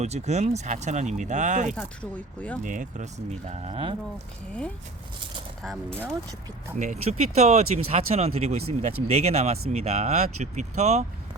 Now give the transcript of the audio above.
로즈 금 4,000원입니다. 목도리 다 두르고 있고요. 네, 그렇습니다. 이렇게. 다음은요, 주피터. 네, 주피터 지금 4,000원 드리고 있습니다. 지금 4개 남았습니다. 주피터.